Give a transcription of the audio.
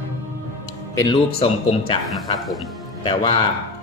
เป็นรูปทรงกงจักรนะครับผมแต่ว่า